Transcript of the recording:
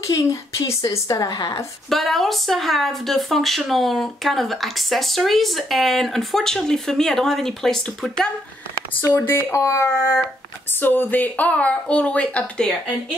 Pieces that I have, but I also have the functional kind of accessories, and unfortunately for me, I don't have any place to put them, so they are all the way up there. And